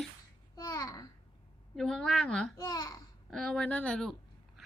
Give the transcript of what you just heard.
Yeah. อยู่ข้างล่างเหรอ Yeah. เออเอาไว้นั่นแหละลูก